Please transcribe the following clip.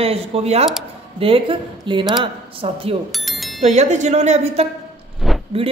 इसको भी आप देख लेना साथियों। तो यदि जिन्होंने अभी तक वीडियो